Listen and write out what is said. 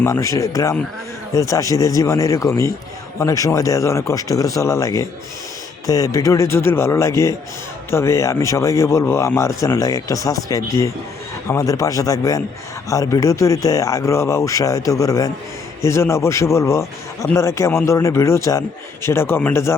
মানুষের গ্রাম চাষিদের জীবন এরকমই, অনেক সময় দেখা যায় অনেক কষ্ট করে চলা লাগে। তো ভিডিওটি যদি ভালো লাগে তবে আমি সবাইকে বলবো আমার চ্যানেলটাকে একটা সাবস্ক্রাইব দিয়ে আমাদের পাশে থাকবেন আর ভিডিও তৈরিতে আগ্রহ বা উৎসাহিত করবেন। এই জন্য অবশ্যই বলবো আপনারা কেমন ধরনের ভিডিও চান সেটা কমেন্টে জানাবেন।